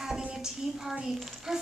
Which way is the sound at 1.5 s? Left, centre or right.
Centre.